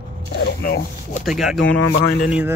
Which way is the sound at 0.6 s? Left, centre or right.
Left.